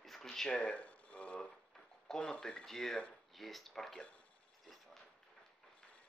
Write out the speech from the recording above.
Исключая комнаты, где есть паркет, естественно.